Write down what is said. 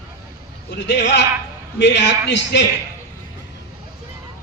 గురుదేవా, మీరు ఆజ్ఞిస్తే.